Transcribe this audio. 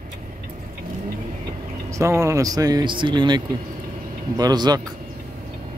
Само да не се изцикли някой бързак.